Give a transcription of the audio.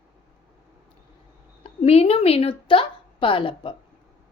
മിനുമിനുത്ത palappam.